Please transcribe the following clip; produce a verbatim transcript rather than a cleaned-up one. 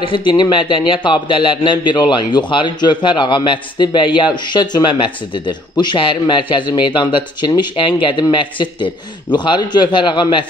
Tarixi dini mədəniyyət abidələrindən biri olan Yuxarı Gövhər Ağa məscidi və ya Şuşa Cümə məscididir. Bu şəhərin mərkəzi meydanda tikilmiş ən qədim məsciddir. Yuxarı Gövhər Ağa məscidi.